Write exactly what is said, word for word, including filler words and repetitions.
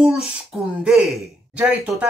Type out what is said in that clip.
Jules Koundé. Ja i total.